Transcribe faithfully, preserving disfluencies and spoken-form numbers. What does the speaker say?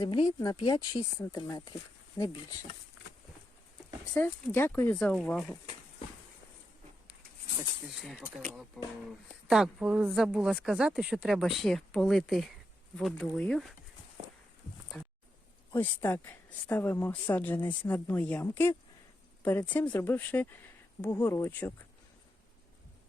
Землі на п'ять-шість сантиметрів, не більше. Все, дякую за увагу. Так ти ж не показала по... Так, забула сказати, що треба ще полити водою. Так. Ось так ставимо саджанець на дно ямки, перед цим зробивши бугорочок.